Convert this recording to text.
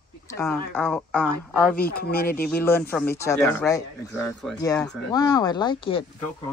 Our RV community, we learn from each other, right? Exactly. Yeah. Exactly. Wow, I like it.